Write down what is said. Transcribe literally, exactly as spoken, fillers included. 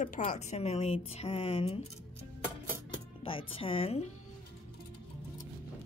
Approximately ten by ten.